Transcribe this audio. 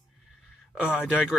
I digress.